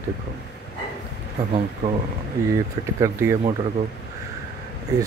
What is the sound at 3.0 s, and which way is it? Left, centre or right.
Speech, centre.